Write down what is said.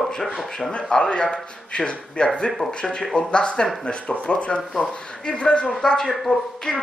Dobrze, poprzemy, ale jak wy poprzecie o następne 100%, to i w rezultacie po kilku